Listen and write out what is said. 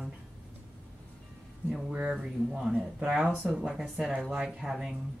You know, wherever you want it. But I also, like I said, I like having